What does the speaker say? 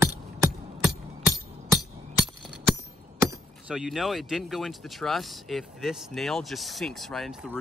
So you know it didn't go into the truss if this nail just sinks right into the root.